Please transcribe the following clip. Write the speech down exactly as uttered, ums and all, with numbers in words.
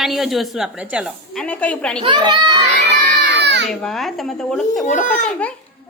પ્રાણીઓ જોશું આપણે. ચલો, આને કયું પ્રાણી કહેવાય? અરે વાહ, તમે તો ઓળખ ઓળખો છો ને ભાઈ.